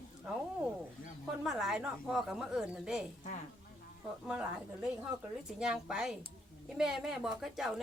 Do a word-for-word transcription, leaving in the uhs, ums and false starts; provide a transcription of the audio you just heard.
เอ้า คนมาหลายเนาะพ่อก็มาเอิ้นนั่นเด้ ค่ะ พอมาหลายก็เลยเฮาก็เลยสิย่างไปอีแม่แม่บอกกับเจ้า